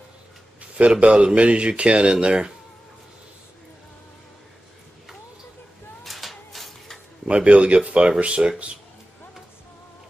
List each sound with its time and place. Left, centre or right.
0.6 s speech: right
6.0 s a sound: centre
7.2 s speech: right